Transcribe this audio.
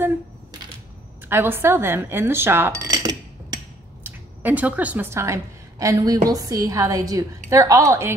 I will sell them in the shop until Christmas time, and we will see how they do. They're all in